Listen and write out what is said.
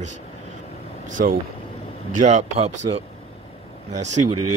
So job pops up and I see what it is.